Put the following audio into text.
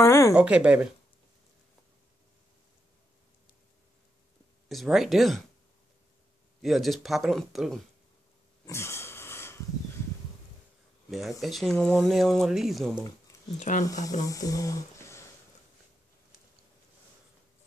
Okay, baby. It's right there. Yeah, just pop it on through. Man, I bet you ain't gonna want to nail one of these no more. I'm trying to pop it on through.